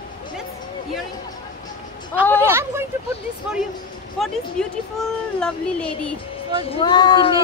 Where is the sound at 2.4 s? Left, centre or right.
Centre.